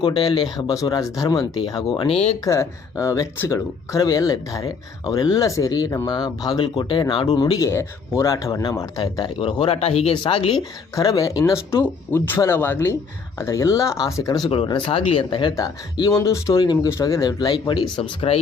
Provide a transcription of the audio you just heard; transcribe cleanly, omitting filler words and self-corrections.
ಕೋಟೆಯಲ್ಲಿ ಬಸವರಾಜ್ ಧರ್ಮಂತಿ ಹಾಗೂ ಅನೇಕ ವ್ಯಕ್ತಿಗಳು ಕರವೆಯಲ್ಲಿದ್ದಾರೆ. ಅವರೆಲ್ಲ ಸೇರಿ ನಮ್ಮ ಬಾಗಲಕೋಟೆ ನಾಡು ನುಡಿಗೆ ಹೋರಾಟವನ್ನು ಮಾಡ್ತಾ ಇದ್ದಾರೆ. ಇವರ ಹೋರಾಟ ಹೀಗೆ ಸಾಗಲಿ, ಕರವೇ ಇನ್ನಷ್ಟು ಉಜ್ವಲವಾಗಲಿ, ಅದರ ಎಲ್ಲ ಆಸೆ ಕನಸುಗಳು ನನಸಾಗಲಿ ಅಂತ ಹೇಳ್ತಾ, ಈ ಒಂದು ಸ್ಟೋರಿ ನಿಮಗೆ ಇಷ್ಟ ಆಗಿದೆ, ದಯವಿಟ್ಟು ಲೈಕ್ ಮಾಡಿ, ಸಬ್ಸ್ಕ್ರೈಬ್.